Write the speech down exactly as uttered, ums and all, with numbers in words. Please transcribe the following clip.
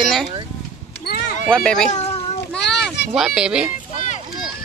In there? What, baby? Mom. What, baby?